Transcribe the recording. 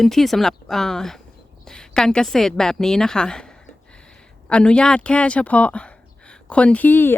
นที่สำหรับ การเกษตรแบบนี้นะคะ อนุญาตแค่เฉพาะ คนที่